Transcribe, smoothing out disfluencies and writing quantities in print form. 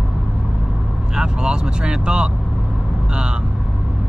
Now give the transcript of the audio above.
I've lost my train of thought.